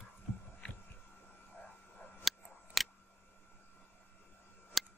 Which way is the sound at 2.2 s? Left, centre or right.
Centre.